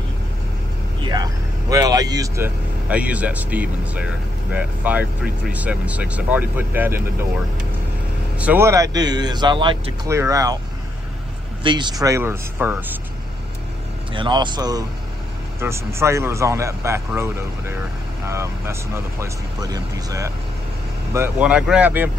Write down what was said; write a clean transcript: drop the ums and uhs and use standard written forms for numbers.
Yeah, well, I used that Stevens there, that 53376. I've already put that in the door. So what I do is I like to clear out these trailers first. And also, there's some trailers on that back road over there. That's another place we put empties at. But when I grab empties,